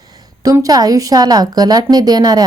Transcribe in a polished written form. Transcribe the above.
तुमच्या आयुष्याला कलाटणी देणाऱ्या.